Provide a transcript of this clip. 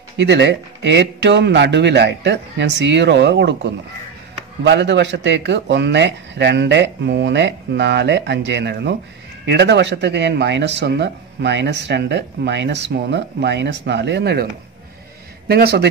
ഇതിൽ ഏറ്റവും നടുവിലായിട്ട് ഞാൻ 0 കൊടുക്കുന്നു. വലതുവശത്തേക്ക് 1 2 3 4 5 എന്നെഴുതുന്നു. ഇടതുവശത്തേക്ക് ഞാൻ -1 -2 -3 -4 എന്നെഴുതുന്നു. നിങ്ങൾ ശ്രദ്ധിച്ചു.